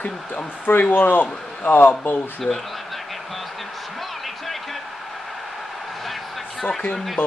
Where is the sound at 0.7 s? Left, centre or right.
Left.